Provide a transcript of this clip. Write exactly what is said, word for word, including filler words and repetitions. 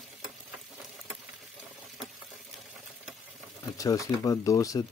अच्छा, उसके बाद दो से।